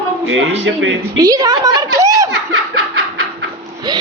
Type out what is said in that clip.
এই যে পেয়েছি। ই রাম, আমার ক্লিপ।